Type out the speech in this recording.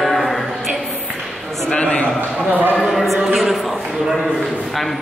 It's stunning. It's beautiful. I'm